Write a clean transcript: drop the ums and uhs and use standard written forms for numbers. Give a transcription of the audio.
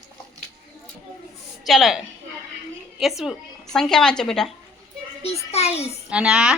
ચલો, એ શું સંખ્યા વાંચો બેટા. 45. અને આ?